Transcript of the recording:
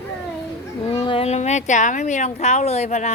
แม่จ๋าไม่มีรองเท้าเลยพะนะ